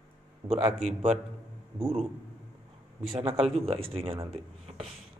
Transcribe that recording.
Berakibat buruk, bisa nakal juga istrinya nanti.